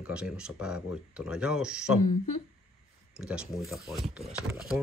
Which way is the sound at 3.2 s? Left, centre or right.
Centre.